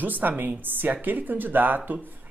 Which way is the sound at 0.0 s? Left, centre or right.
Right.